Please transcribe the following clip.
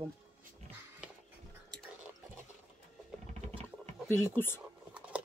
Перекус.